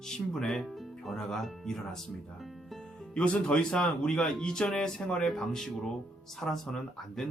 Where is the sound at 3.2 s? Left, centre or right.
Centre.